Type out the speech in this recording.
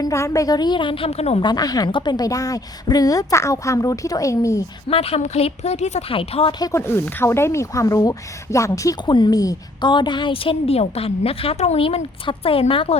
ร้านเบเกอรี่ร้านทำขนมร้านอาหารก็เป็นไปได้ หรือจะเอาความรู้ที่ตัวเองมี มาทำคลิปเพื่อที่จะถ่ายทอดให้คนอื่นเขาได้มีความรู้อย่างที่คุณมีก็ได้เช่นเดียวกันนะคะ ตรงนี้มันชัดเจนมากเลย